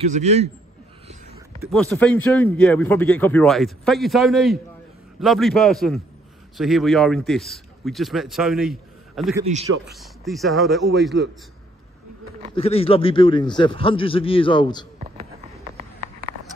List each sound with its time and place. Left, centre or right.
0.1 s a man's voice: right
1.7 s a man's voice: centre
11.1 s a man's voice: right
12.5 s a man's voice: left